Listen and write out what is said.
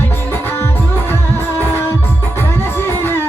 ದೂರ ಕನಸಿನ.